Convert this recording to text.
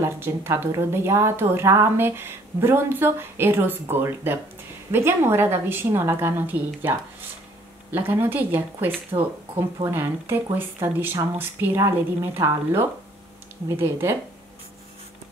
L'argentato rodiato, rame, bronzo e rose gold. Vediamo ora da vicino la canutiglia. La canutiglia è questo componente, questa diciamo spirale di metallo, vedete?